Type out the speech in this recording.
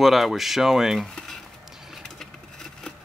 What I was showing.